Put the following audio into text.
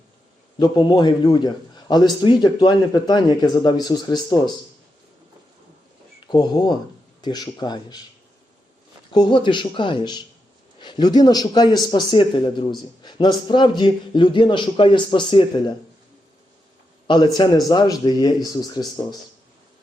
Допомоги в людях. Але стоїть актуальне питання, яке задав Ісус Христос. Кого ти шукаєш? Кого ти шукаєш? Людина шукає Спасителя, друзі. Насправді людина шукає Спасителя. Але це не завжди є Ісус Христос.